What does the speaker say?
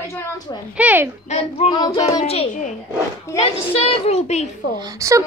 Join on to him. Who? Ronald OMG. No, the server will be full. So.